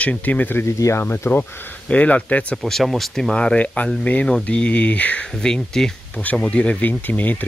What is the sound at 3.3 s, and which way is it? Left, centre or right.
Speech, centre.